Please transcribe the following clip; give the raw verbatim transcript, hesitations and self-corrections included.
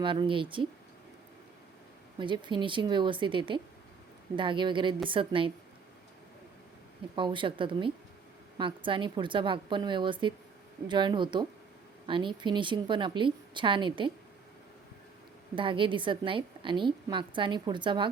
मारून घ्यायची, म्हणजे फिनिशिंग व्यवस्थित येते, धागे वगैरे दिसत नाहीत. हे पाहू शकता तुम्ही, मागचा आणि पुढचा भाग पण व्यवस्थित जॉईंट होतो आणि फिनिशिंग पण आपली छान येते, धागे दिसत नाहीत आणि मागचा आणि पुढचा भाग.